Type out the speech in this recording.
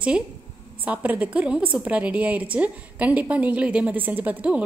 சாப்பிட்றதுக்கு ரொம்ப சூப்பராக ரெடி ஆயிருச்சு. கண்டிப்பாக நீங்களும் இதே மாதிரி செஞ்சு பார்த்துட்டு உங்கள்